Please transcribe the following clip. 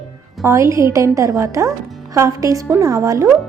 oil heat అయిన తర్వాత half tea spoon ఆవాలు,